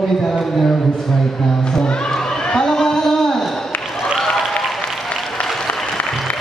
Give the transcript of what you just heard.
Me that I'm nervous right now. So, palakpakan naman!